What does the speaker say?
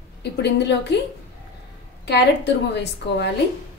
ఇప్పుడు ఇందులోకి క్యారెట్ తురుము వేసుకోవాలి.